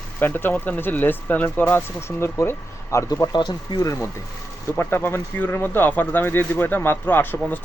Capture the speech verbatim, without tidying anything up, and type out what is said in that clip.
প্যান্টটা চমৎকার, নিচে লেস প্যানেল করা আছে খুব সুন্দর করে। আর দুপাট্টা পাচ্ছেন পিওরের মধ্যে, দুপাট্টা পাবেন পিওরের মধ্যে। অফার দামে দিয়ে দিব এটা মাত্র আটশো পঞ্চাশ।